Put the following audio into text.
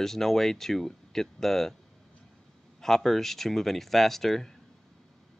There's no way to get the hoppers to move any faster.